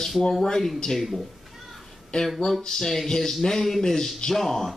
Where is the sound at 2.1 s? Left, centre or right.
Centre.